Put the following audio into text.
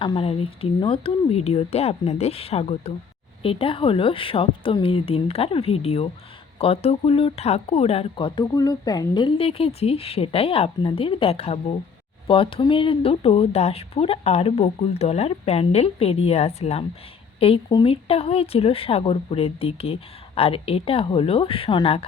আমার আরেকটি নতুন ভিডিওতে আপনাদের স্বাগত। এটা হলো সপ্তমীর দিনকার ভিডিও। কতগুলো ঠাকুর আর কতগুলো প্যান্ডেল দেখেছি সেটাই আপনাদের দেখাবো। প্রথমের দুটো দাসপুর আর বকুলতলার প্যান্ডেল পেরিয়ে আসলাম। এই কুমিরটা হয়েছিল সাগরপুরের দিকে, আর এটা হলো সোনাখালী।